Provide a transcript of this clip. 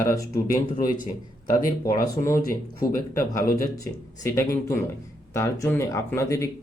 যারা স্টুডেন্ট রয়েছে তাদের পড়াশুনোও যে খুব একটা ভালো যাচ্ছে সেটা কিন্তু নয়। তার জন্যে আপনাদের।